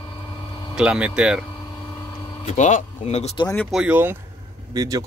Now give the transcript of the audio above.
Clameter. Okay po, kung nagustuhan nyo po yung video.